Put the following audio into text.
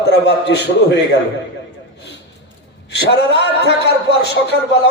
বাপজি শুরু হয়ে গেল। সারা রাত থাকার পর সকালবেলা।